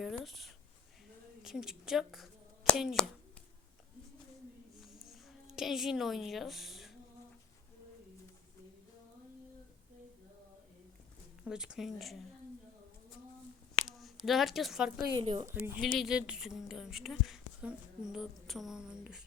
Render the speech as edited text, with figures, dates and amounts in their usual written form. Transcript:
Kim çıkacak? Kenji. Kenji ile oynayacağız. Evet, Kenji. Bir de herkes farklı geliyor. Lily de düzgün gelmişti. Ben bunda tamamen düz.